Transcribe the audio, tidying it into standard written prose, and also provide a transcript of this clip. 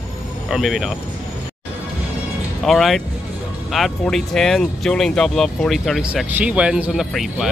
Or maybe not. All right, at 40-10, Jolene double up 40-36. She wins on the free play.